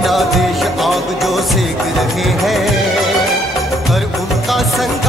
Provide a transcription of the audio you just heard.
देश आग जो सेक रहे हैं, कर उनका संग।